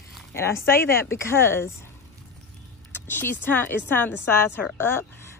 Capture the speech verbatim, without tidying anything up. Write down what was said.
And I say that because she's time, it's time to size her up.